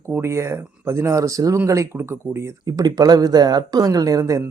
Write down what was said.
கூடிய 16 செல்வங்களை கொடுக்கக்கூடியது. இப்படி பலவித அற்புதங்கள் நிறைந்த.